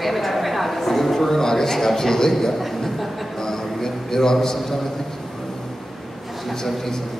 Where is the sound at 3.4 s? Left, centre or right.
Centre.